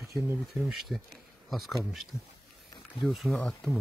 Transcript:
Şekerini bitirmişti. Az kalmıştı. Videosunu attım.